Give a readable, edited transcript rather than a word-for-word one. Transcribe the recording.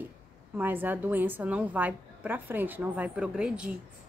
Mas a doença não vai para frente, não vai progredir.